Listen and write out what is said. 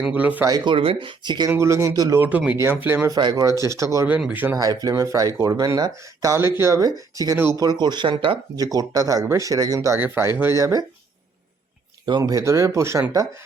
চিকেনগুলো ফ্রাই করবেন। চিকেনগুলো কিন্তু low to medium ফ্লেমে ফ্রাই করার চেষ্টা করবেন, ভীষণ হাই ফ্লেমে ফ্রাই করবেন না। তাহলে কী হবে, চিকেনের উপর পোর্শনটা যে কোটটা থাকবে সেটা কিন্তু আগে ফ্রাই হয়ে যাবে এবং ভেতরের পোর্শনটা।